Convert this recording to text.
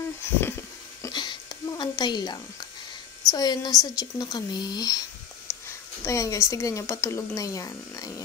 Tamang antay lang. So, ayan, nasa jeep na kami. Ayan guys, tignan nyo, patulog na yan. Ayan.